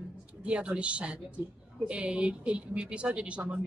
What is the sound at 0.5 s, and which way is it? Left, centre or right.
A woman's voice, centre.